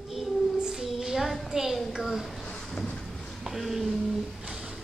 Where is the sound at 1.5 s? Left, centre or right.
Centre.